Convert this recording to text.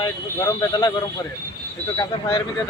গরম বেতলা গরম পড়ে, কিন্তু গাছের ফায়ার মধ্যে।